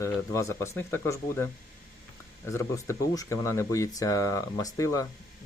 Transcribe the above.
Два запасних також буде. Зробив з ТПУшки, вона не боїться мастила.